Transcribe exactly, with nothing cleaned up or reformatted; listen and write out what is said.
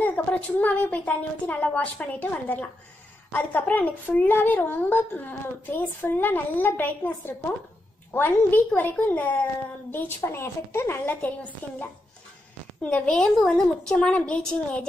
அதுக்கப்புறம் சும்மாவே போய் தண்ணி ஊற்றி நல்லா வாஷ் பண்ணிவிட்டு வந்துடலாம். அதுக்கப்புறம் அன்றைக்கி ஃபுல்லாகவே ரொம்ப ஃபேஸ் ஃபுல்லாக நல்ல பிரைட்னஸ் இருக்கும். ஒன் வீக் வரைக்கும் இந்த ப்ளீச் பண்ண எஃபெக்ட்டு நல்லா தெரியும் ஸ்கின்ல. இந்த வேம்பு வந்து முக்கியமான ப்ளீச்சிங் ஏஜென்ட்.